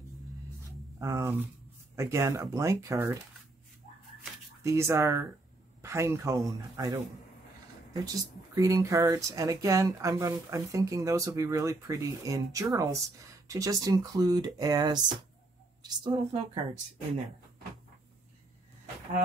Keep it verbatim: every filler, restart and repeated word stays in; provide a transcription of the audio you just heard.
Um, again, a blank card. These are pine cone. I don't, they're just greeting cards. And again, I'm going, I'm thinking those will be really pretty in journals to just include as just little note cards in there.